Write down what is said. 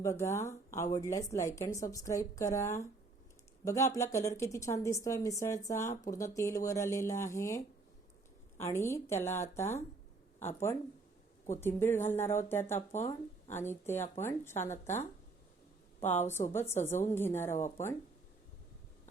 बघा, आवडल्यास like and subscribe करा. बघा, आपला कलर किती छान दिसतोय मिसळचा, पूर्ण तेल वर आलेलं आहे. आणि त्याला आता आपण कोथिंबीर घालणार आहोत त्यात आपण, आणि ते आपण छान आता पावसोबत सजवून घेणार आहोत आपण.